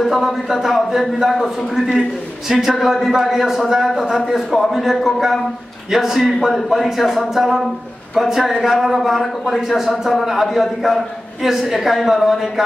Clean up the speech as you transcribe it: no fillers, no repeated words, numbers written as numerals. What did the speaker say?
तलबी तथा अध्ययन विधाको स्वीकृति, शिक्षकलाई विभागीय सजाय तथा त्यसको अभिलेखको काम, एससी परीक्षा सञ्चालन, कक्षा 11 र 12 को परीक्षा सञ्चालन आदि अधिकार यस एकाइमा रहने।